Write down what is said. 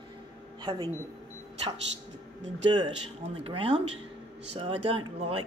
having touched the dirt on the ground. So I don't like